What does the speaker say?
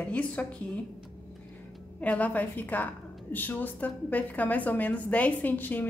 Isso aqui, ela vai ficar justa, vai ficar mais ou menos 10 centímetros.